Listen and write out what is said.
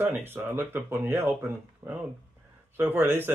Sunny. So I looked up on Yelp, and well, so far they said